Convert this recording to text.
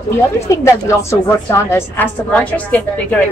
The other thing that we also worked on is as the monitors get bigger and